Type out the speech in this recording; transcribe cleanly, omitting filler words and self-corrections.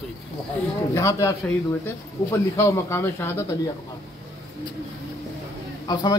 जहाँ पे आप शहीद हुए थे, ऊपर लिखा हुआ मकाम शहादत अली अकबर। अब समझ।